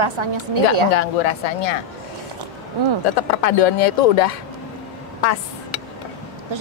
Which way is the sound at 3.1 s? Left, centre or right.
Left.